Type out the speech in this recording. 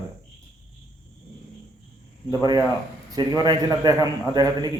എന്താ പറയുക, ശരിക്കും പറഞ്ഞാൽ അദ്ദേഹത്തിന്.